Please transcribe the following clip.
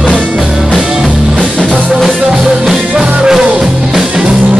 Basta le strade di faro.